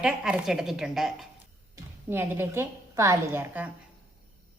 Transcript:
അരച്ചെടുത്തിട്ടുണ്ട്. ഇനി അതിലേക്ക് പാല് ചേർക്കാം.